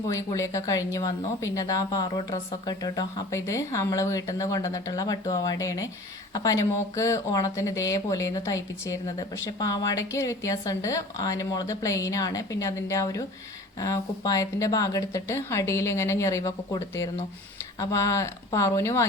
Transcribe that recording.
പോയി കുളിയൊക്കെ കഴിഞ്ഞ് വന്നു. പിന്നെ അതാ പാറു ഡ്രസ്സൊക്കെ ഇട്ടു കേട്ടോ. അപ്പോൾ ഇത് നമ്മൾ വീട്ടിൽ നിന്ന് കൊണ്ടുവന്നിട്ടുള്ള പട്ടുപാവാടയാണ്. അപ്പോൾ അനുമോക്ക് ഓണത്തിന് ഇതേപോലെയാണ് തയ്പ്പിച്ചിരുന്നത്. പക്ഷെ പാവാടയ്ക്ക് ഒരു വ്യത്യാസമുണ്ട്. അനുമോളത് പ്ലെയിൻ ആണ്. പിന്നെ അതിന്റെ ആ ഒരു കുപ്പായത്തിന്റെ ഭാഗം എടുത്തിട്ട് അടിയിൽ ഇങ്ങനെ ഞെറിവൊക്കെ കൊടുത്തിരുന്നു. അപ്പോൾ പാറുവിന്.